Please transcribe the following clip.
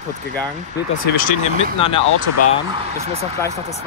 Kaputt gegangen. Seht das hier, wir stehen hier mitten an der Autobahn. Ich muss auch gleich noch das